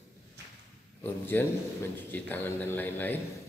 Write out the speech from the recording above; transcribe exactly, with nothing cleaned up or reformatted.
Urgent, mencuci tangan dan lain-lain.